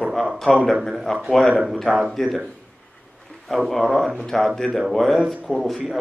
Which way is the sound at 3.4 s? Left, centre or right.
Centre.